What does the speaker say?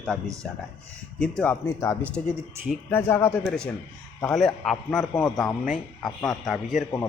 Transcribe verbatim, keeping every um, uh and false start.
তাবিজ জাগায়। কিন্তু আপনি তাবিজটা যদি ঠিক না জাগাতে পেরেছেন, তাহলে আপনার কোনো দাম নেই, আপনার তাবিজের কোনো।